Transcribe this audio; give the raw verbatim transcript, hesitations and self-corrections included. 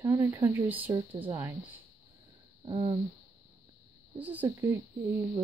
Town and Country Surf Designs. Um, this is a good game, but.